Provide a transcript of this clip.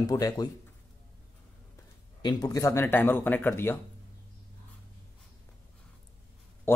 Input है कोई, input के साथ मैंने टाइमर को कनेक्ट कर दिया। और।